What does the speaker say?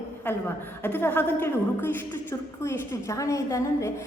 ಅಲ್ವಾ? ಅದರ ಹಾಗಂತೇಳಿ ಹುಡುಗ ಎಷ್ಟು ಚುರುಕು, ಎಷ್ಟು ಜಾಣ ಇದ್ದಾನಂದರೆ.